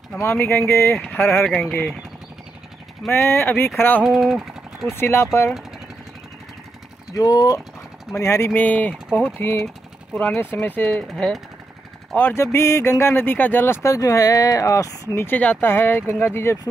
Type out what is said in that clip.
नमामि गंगे, हर हर गंगे। मैं अभी खड़ा हूँ उस शिला पर जो मनिहारी में बहुत ही पुराने समय से है। और जब भी गंगा नदी का जलस्तर जो है नीचे जाता है, गंगा जी जब